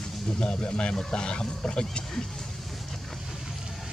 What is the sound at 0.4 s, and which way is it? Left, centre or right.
Speech, left.